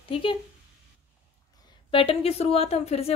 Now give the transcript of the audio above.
ठीक है, पैटर्न की शुरुआत हम फिर से